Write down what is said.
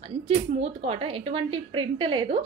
మంచి smooth cotton, ఎటువంటి print లేదు.